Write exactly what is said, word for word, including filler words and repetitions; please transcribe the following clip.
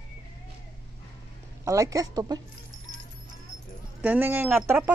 I like esto, pues. Tienen en atrapa.